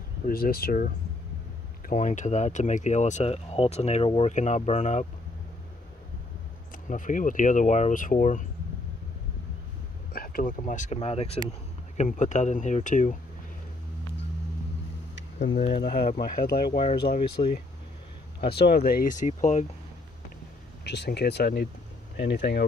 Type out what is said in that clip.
resistor going to that to make the alternator work and not burn up. And I forget what the other wire was for. I have to look at my schematics and I can put that in here too. And then I have my headlight wires, obviously. I still have the AC plug just in case I need anything.